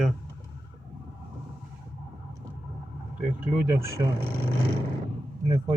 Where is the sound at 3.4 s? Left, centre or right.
Centre.